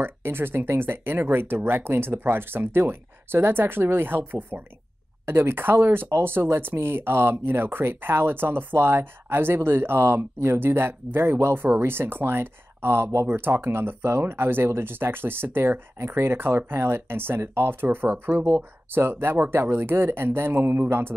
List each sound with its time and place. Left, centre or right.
0.0 s speech: right
13.3 s speech: right